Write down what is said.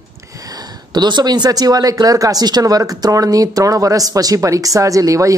તો દોસ્તો, બિન સચિવાલય ક્લર્ક આસિસ્ટન્ટ વર્ગ 3ની 3 વર્ષ પછી પરીક્ષા જે લેવાઈ.